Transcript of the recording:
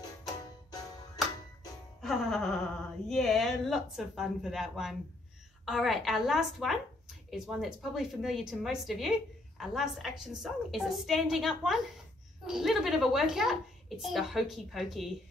Ah, yeah, lots of fun for that one. All right, our last one is one that's probably familiar to most of you. Our last action song is a standing up one, a little bit of a workout. It's the Hokey Pokey.